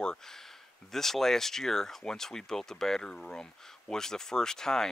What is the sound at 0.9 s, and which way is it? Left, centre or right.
Speech, centre.